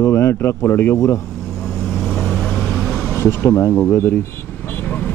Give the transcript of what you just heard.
तो मैं ट्रक पलट गया पूरा, सिस्टम हैंग हो गया इधर ही।